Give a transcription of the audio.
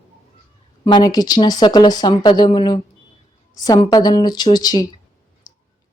మనకిచ్చిన సకల సంపదలను చూచి.